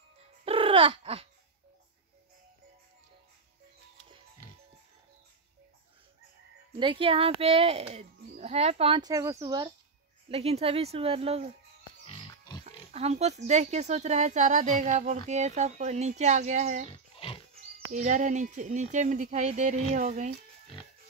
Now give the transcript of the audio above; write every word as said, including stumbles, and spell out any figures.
देखिए यहाँ पे है पांच छह गो सुअर, लेकिन सभी सुअर लोग हमको देख के सोच रहा है चारा देगा बोल के, सब नीचे आ गया है। इधर है नीचे, नीचे में दिखाई दे रही हो गई।